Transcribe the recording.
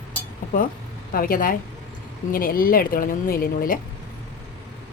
അപ്പോൾ പാവയ്ക്കതാ ഇങ്ങനെ എല്ലാം എടുത്ത് കളഞ്ഞു, ഒന്നുമില്ല ഇതിനുള്ളിൽ.